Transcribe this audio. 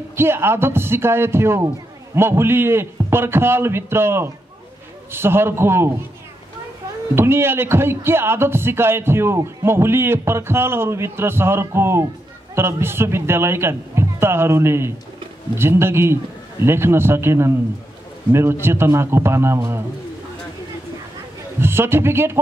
के आदत सिकाएथ्यो, म हुलिए पर्खालभित्र सहरको। दुनियाँले खै के आदत सिकाएथ्यो, म हुलिए पर्खालहरूभित्र सहरको। तर विश्वविद्यालयका भित्ताहरूले जिन्दगी लेख्न सकेनन् मेरो चेतनाको पानामा। सर्टिफिकेटको।